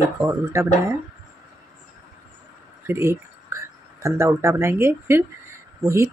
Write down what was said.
एक और उल्टा बनाया, फिर एक फंदा उल्टा बनाएंगे, फिर वही।